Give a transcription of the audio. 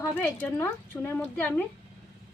হবে, এর জন্য চুনের মধ্যে আমি।